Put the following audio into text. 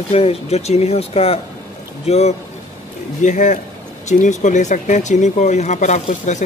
उसमें जो चीनी है उसका जो ये है चीनी उसको ले सकते हैं। चीनी को यहाँ पर आपको इस तरह से।